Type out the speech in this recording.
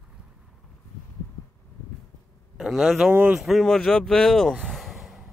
And that's almost pretty much up the hill.